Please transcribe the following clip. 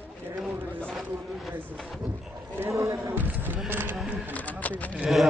Queremos regresarlo mil veces. Pero le